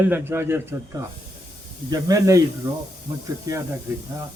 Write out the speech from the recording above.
L Nanjaraj ಅಂತ MLA ಇದ್ದರು ಮುಂಚೆ ಕೆ ಆರ್ ನಗರಿಂದ.